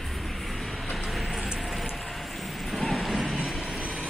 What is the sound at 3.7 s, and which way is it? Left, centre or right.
Vehicle, right.